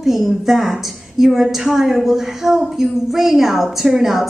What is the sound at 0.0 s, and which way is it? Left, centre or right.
A woman's voice, centre.